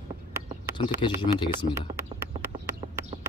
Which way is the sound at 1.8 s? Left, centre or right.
Centre.